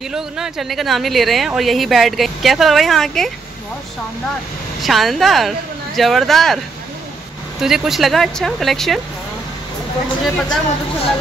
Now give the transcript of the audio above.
ये लोग ना चलने का नाम नहीं ले रहे हैं और यही बैठ गए। कैसा लग रहा है यहाँ आके? बहुत शानदार, शानदार, जबरदार। तुझे कुछ लगा अच्छा कलेक्शन? मुझे पता है, बहुत अच्छा लगा।